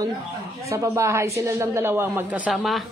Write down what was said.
Sa pabahay, sila lang dalawa ang magkasama.